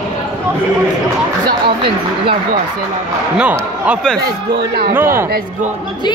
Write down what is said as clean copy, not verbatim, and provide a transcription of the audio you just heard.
It's not offense, Lava, c'est Lava. No, offense. Let's go Lava. No. Let's go.